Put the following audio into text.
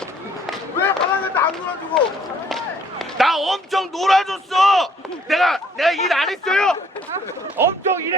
왜 가만히 안 놀아주고? 나 엄청 놀아줬어. 내가 일 안 했어요? 엄청 일해.